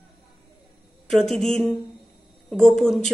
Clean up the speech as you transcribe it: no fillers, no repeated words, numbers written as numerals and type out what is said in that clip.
প্রতিদিন গোপন।